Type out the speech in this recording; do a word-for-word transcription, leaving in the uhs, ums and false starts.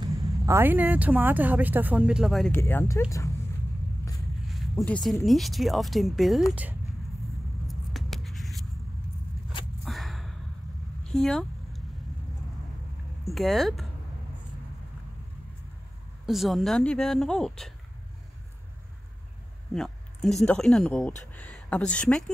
Eine Tomate habe ich davon mittlerweile geerntet. Und die sind nicht wie auf dem Bild hier gelb, sondern die werden rot. Ja, und die sind auch innen rot. Aber sie schmecken.